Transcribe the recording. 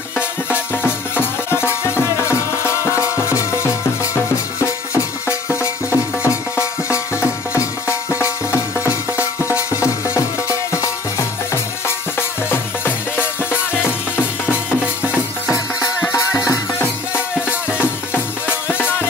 (no speech)